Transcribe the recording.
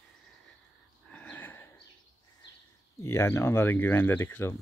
Yani onların güvenleri kırılmış.